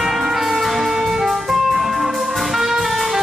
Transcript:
(no speech)